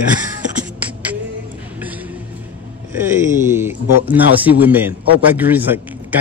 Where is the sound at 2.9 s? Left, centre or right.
Centre.